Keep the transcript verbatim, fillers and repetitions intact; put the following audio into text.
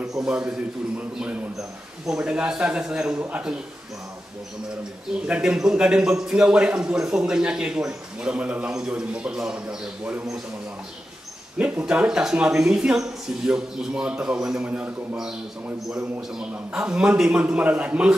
Combat bi desee tuuti, mënatu ma leen woon daan. Boobu da ngaa chargé sa yaram loo attanu. Waaw, boobu sama yaram yi. Nga dem ba nga dem ba fi nga waree am doole, foofu nga ñàkkee doole. Moo tax ma ne la lamb jooju mbapat laa ko jàppee, boole moo sama lamb. Mais pourtant nag tache noire bi mu ngi fi ah. Si yëpp musuma taxaw bañ ne ma ñaari combat sama boole moo sama lamb. Ah, man de, man du ma la laaj man.